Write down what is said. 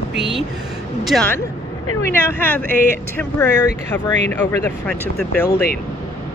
Be done, and we now have a temporary covering over the front of the building.